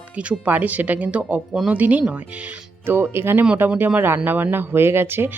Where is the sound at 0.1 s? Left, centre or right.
Right.